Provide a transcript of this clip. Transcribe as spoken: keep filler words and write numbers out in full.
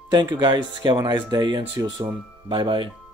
Thank you guys, have a nice day and see you soon. Bye bye.